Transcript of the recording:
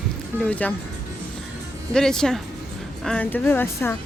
Людям. До речі, дивилася.